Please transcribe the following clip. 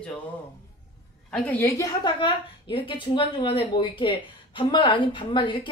죠. 아니, 그러니까 얘기하다가 이렇게 중간중간에 뭐 이렇게 반말 아닌 반말 이렇게.